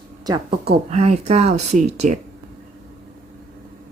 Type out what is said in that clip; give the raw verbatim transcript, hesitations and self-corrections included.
จับประกบให้เก้าสี่เจ็ด